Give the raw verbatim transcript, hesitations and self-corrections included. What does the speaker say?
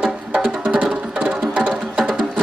(no speech)